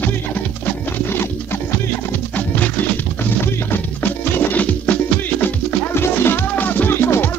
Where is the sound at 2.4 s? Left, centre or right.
Left.